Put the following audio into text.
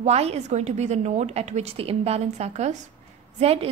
Y is going to be the node at which the imbalance occurs. Z is